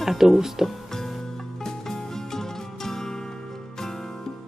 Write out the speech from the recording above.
a tu gusto.